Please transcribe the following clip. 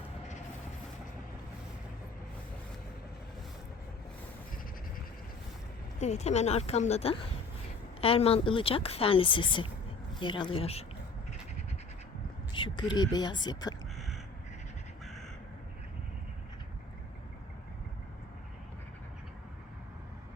Evet, hemen arkamda da Erman Ilıcak Fen Lisesi yer alıyor. Şu gri beyaz yapı.